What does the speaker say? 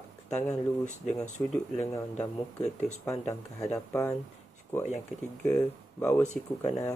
Tangan lurus dengan sudut lengan dan muka terus pandang ke hadapan. Squat yang ketiga, bawa siku kanan.